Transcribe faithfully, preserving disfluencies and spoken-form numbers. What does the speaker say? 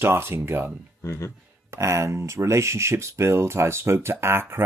Starting gun. Mm-hmm. And relationships built. I spoke to ACRA.